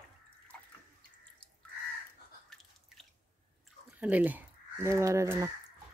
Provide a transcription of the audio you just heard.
കണ്ടില്ലേ, ഇത് വേറെ ഒരെണ്ണം.